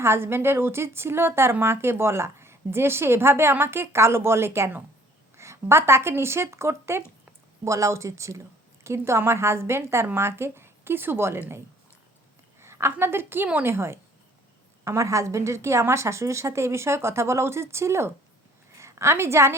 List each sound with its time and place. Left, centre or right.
0.0 s a woman's voice: right